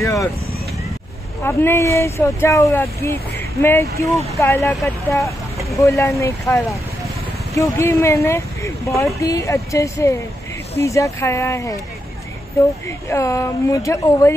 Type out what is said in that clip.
आपने ये सोचा होगा कि मैं क्यों काला खट्टा गोला नहीं खा रहा, क्योंकि मैंने बहुत ही अच्छे से पिज़्ज़ा खाया है, तो मुझे ओवर।